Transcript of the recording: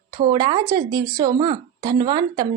થોડા જ દિવસોમાં ધનવાન તમને.